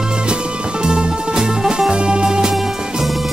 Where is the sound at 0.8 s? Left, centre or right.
Centre.